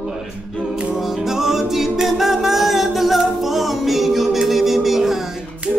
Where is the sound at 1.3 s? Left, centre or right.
Centre.